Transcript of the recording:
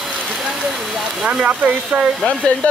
Ma'am यहाँ पे इस side. Ma'am centre.